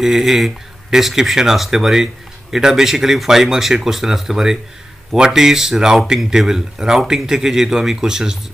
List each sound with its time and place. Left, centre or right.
0.0 s speech: centre